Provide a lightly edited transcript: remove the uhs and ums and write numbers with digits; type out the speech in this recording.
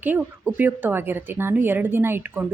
ಉಪಯುಕ್ತವಾಗಿರುತ್ತೆ. ನಾನು 2 ದಿನ ಇಟ್ಕೊಂಡು.